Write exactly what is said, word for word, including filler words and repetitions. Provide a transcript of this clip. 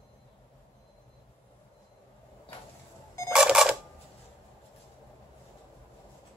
(no speech)